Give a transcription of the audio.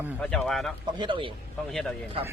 เขาเจ้าว่าเนาะ ต้องเฮ็ดเอาเอง ต้องเฮ็ดเอาเอง ครับ